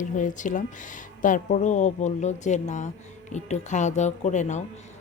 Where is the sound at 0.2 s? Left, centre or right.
Left.